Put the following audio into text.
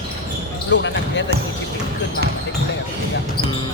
ลูกนั้นน่ะแค่ตะกี้ที่ปีนขึ้นมามันได้แรกเลยอะ